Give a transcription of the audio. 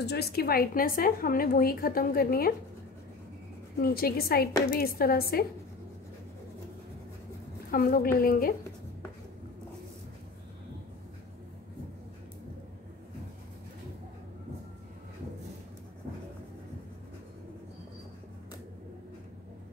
जो इसकी वाइटनेस है हमने वही ख़त्म करनी है। नीचे की साइड पे भी इस तरह से हम लोग ले लेंगे।